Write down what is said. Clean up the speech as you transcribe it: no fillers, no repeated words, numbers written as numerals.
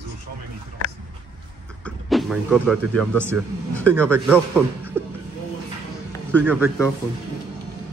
So, schauen wir nicht raus. Mein Gott, Leute, die haben das hier. Finger weg davon. Finger weg davon.